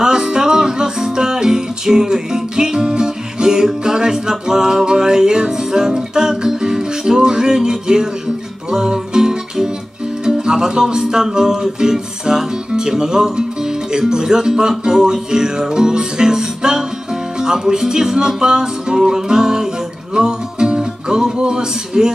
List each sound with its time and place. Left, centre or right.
0.0 s music: centre